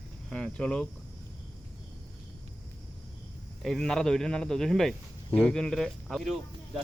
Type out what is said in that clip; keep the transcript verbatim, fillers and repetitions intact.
হ্যাঁ চলো, এই নাড়া দাও, এটা নাড়া দাও জসিম ভাই। হুম। কেউ একজন এটারে।